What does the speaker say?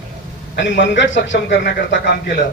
आणि मनगट सक्षम करण्याकरता काम केलं.